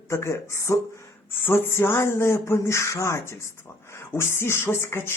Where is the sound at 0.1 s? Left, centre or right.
Left.